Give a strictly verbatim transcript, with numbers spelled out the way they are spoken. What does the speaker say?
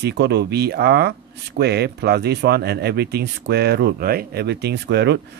Equal to V R square plus this one and everything square root, right? Everything square root.